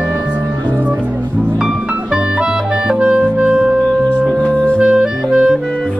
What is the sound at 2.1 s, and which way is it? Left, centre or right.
Music, centre.